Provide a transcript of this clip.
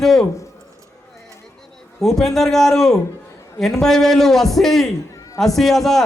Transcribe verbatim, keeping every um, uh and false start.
ఉపేందర్ గారు ఎనభై వేలు, అస్సీ అస్సీ హజార్.